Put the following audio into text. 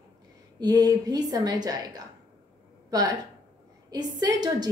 ये भी समय जाएगा, पर इससे जो।